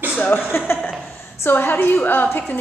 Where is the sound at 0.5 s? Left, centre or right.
Left.